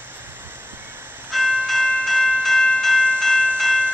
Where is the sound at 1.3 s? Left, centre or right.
Centre.